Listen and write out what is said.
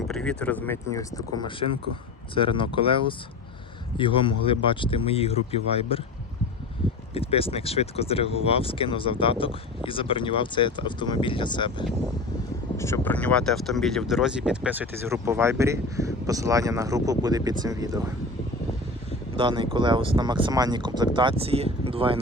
Привіт, розмитнюю ось таку машинку. Це Renault Koleos. Його могли бачити в моїй групі Viber. Підписник швидко зреагував, скинув завдаток і забронював цей автомобіль для себе. Щоб бронювати автомобілі в дорозі, підписуйтесь в групу Viber, посилання на групу буде під цим відео. Даний Koleos на максимальній комплектації.